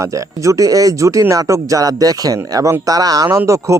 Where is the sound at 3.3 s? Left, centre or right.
Right.